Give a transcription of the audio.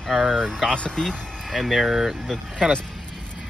Are gossypii, and they're the kind of